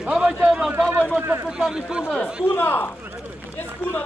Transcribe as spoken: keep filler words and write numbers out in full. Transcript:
Dawaj teraz, dawaj, masz za plecami Kunę! Kuna! Jest Kuna!